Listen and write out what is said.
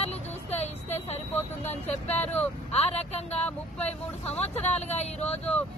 చూస్తే ఇస్తే సరిపోతుందని చెప్పారు. ఆ రకంగా 33 సంవత్సరాలుగా ఈ రోజు